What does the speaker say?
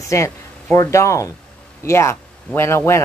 Cent for Dawn. Yeah, winner, winner.